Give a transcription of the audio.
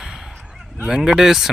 Venkatesan.